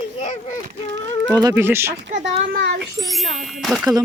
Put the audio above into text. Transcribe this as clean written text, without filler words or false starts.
Olabilir. Başka daha mavi şey lazım. Bakalım.